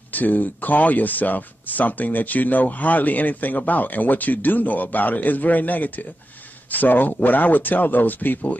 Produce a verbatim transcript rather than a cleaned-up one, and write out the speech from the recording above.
To call yourself something that you know hardly anything about, and what you do know about it is very negative. So what I would tell those people